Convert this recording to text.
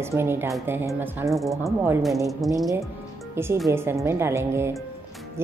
इसमें नहीं डालते हैं। मसालों को हम ऑयल में नहीं भूनेंगे, इसी बेसन में डालेंगे।